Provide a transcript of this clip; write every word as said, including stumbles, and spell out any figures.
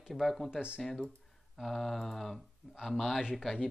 Que vai acontecendo a, a mágica aí.